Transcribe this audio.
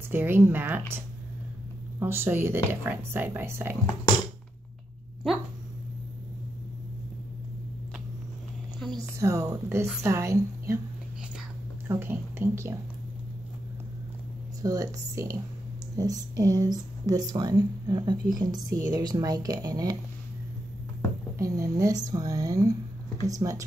It's very matte. I'll show you the difference side by side. No. Mommy. So this side, yeah. Okay, thank you. So let's see. This is this one. I don't know if you can see, there's mica in it. And then this one is much